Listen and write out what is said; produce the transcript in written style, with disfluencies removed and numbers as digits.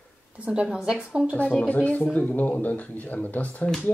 Das sind, glaube ich, noch 6 Punkte bei dir Das waren noch 6 gewesen. Punkte, genau. Und dann kriege ich einmal das Teil hier.